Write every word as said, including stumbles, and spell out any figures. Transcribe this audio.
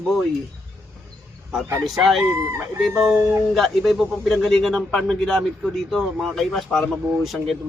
Boy. At talisayin. Iba-ibang, iba-iba pong pinanggalingan ng farm na ginamit ko dito, mga kaimas, para mabuo isang ganitong.